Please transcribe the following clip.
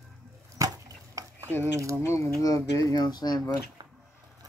Shit limits my movement a little bit, you know what I'm saying? But